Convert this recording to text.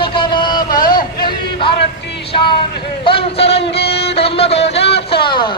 का नाम है, यही भारत की शान है. पंचरंगी धम्मध्वजाचा.